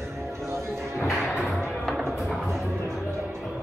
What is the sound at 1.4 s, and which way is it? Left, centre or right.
Music, centre.